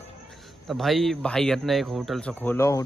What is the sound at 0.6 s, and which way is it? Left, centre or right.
Speech, centre.